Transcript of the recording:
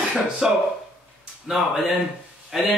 So, no, but then.